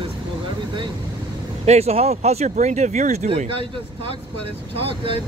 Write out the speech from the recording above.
Every day. Hey, so how's your brain dead viewers doing? This guy just talks, but it's chalk.